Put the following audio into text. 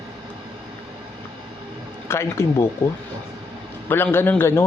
Kain ko yung buko. Walang ganun-ganon.